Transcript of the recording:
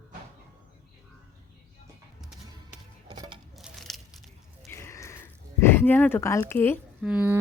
জানো তো কালকে।